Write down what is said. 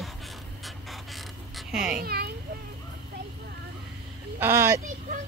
Okay.